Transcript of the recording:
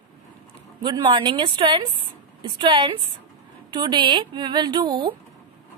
Good morning, students. Students, today we will do